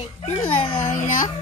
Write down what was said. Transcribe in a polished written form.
This is my mommy now.